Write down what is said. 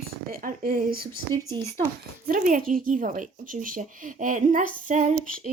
subskrypcji 100 zrobię jakiś giveaway. Oczywiście nasz cel.